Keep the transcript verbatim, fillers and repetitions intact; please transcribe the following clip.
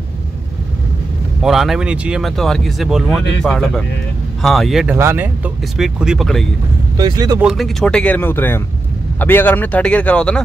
और आना भी नहीं चाहिए। मैं तो हर किसी से बोलूँगा कि पहाड़ों पर, हाँ ये ढलान है तो स्पीड खुद ही पकड़ेगी, तो इसलिए तो बोलते हैं कि छोटे गियर में उतरे हम। अभी अगर हमने थर्ड गियर करा होता ना।